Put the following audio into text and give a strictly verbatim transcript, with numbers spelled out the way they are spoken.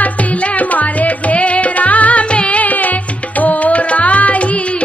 तिले मारे घेरा में हो राही।